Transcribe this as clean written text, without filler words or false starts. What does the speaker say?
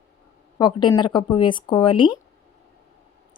1.5 cup వేసుకోవాలి.